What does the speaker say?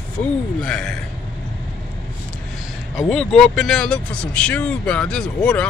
Food Lion. I would go up in there and look for some shoes, but I just ordered.